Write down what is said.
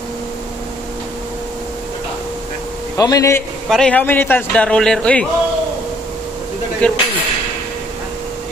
How many, pare, how many tons the roller? Uy! Be careful.